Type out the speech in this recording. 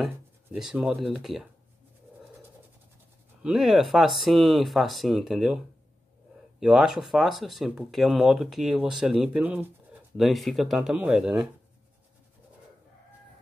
Desse modelo aqui, ó. Não é facinho, facinho, entendeu? Eu acho fácil assim, porque é um modo que você limpa e não danifica tanta moeda, né?